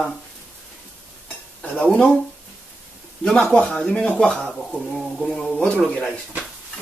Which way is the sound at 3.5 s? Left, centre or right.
Centre.